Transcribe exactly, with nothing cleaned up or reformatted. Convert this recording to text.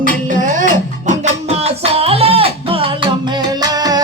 இல்ல மங்கம்மா சால மால மேல.